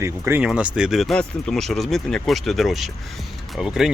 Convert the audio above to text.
В Україні вона стає 19-м, тому що розмитнення коштує дорожче. В Україні.